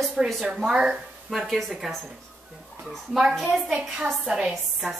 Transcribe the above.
This producer, Marqués de Cáceres. Marqués de Cáceres.